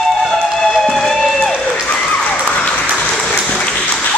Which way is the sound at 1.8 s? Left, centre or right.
Left.